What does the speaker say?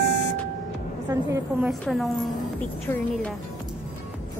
Kung saan sila pumwesto ng picture nila. So,